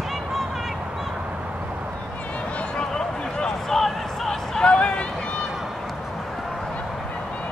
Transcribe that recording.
Going.